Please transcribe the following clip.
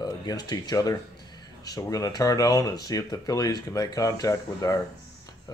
Against each other. So we're going to turn it on and see if the Phillies can make contact with our